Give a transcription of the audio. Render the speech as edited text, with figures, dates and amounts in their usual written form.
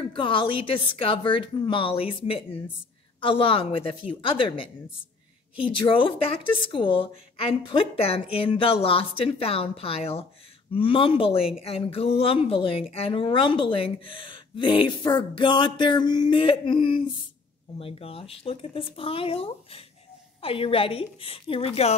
Golly discovered Molly's mittens, along with a few other mittens. He drove back to school and put them in the lost and found pile, mumbling and glumbling and rumbling. They forgot their mittens. Oh my gosh, look at this pile. Are you ready? Here we go.